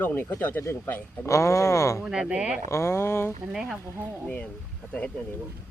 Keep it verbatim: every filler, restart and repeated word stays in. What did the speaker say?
ลงนี่เขาเจ้าจะดึงไป อ๋อ โอ้นั่นแหละ อ๋อ นั่นแหละเฮาบ่ฮู้ แม่นเขาจะเฮ็ดอย่างนี้เนาะ.